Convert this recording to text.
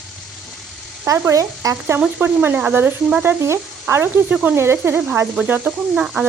তারপরে 1 চামচ পরিমাণে আদা রসুন বাটা দিয়ে আরও কিছুক্ষণ নেড়ে চেড়ে ভাজবো, যতক্ষণ না আদা।